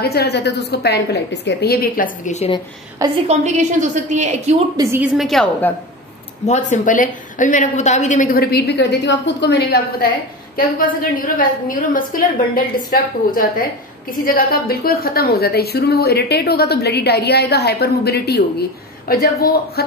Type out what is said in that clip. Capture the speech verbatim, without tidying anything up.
चला जाता है तो उसको पैनकोलाइटिस कहते हैं। ये भी एक क्लासिफिकेशन है। और जैसे कॉम्प्लिकेशंस हो सकती हैं एक्यूट डिजीज में क्या होगा, बहुत सिंपल है, अभी मैंने आपको बता भी दिया, मैं एक रिपीट भी कर देती हूँ, आप खुद को मैंने भी आपको बताया कि आपके पास अगर neuro neuromuscular bundle disturb हो जाता है किसी जगह का, बिल्कुल खत्म हो जाता है, शुरू में वो इरिटेट होगा तो ब्लडी डायरिया आएगा, हाइपर मोबिलिटी होगी, और जब वो खत्म।